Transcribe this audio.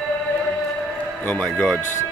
Oh my God.